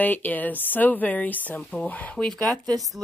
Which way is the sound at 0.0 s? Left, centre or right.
Left.